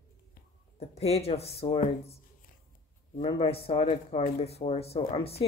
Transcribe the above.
The Page of Swords. Remember, I saw that card before. So I'm seeing